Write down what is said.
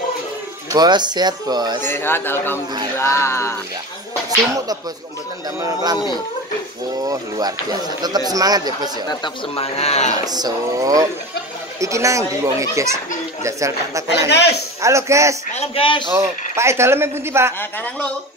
Bos, sehat, Bos? Sehat, alhamdulillah. Alhamdulillah. Sumuk to, Bos, kok mboten damel klambi? Wah, luar biasa. Tetap semangat ya, Bos ya. Tetap semangat. Masuk. Iki nang ndi wonge, guys? Jajal tak takonane. Halo, guys. Malam, guys. Oh, Pak daleme pundi, Pak? Nah, Karanglo.